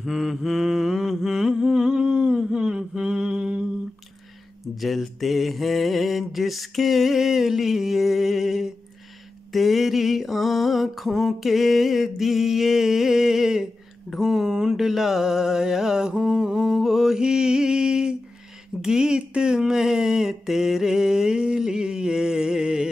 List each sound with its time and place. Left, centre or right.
0.0 s mantra: centre
4.7 s mantra: centre
18.8 s a sound: centre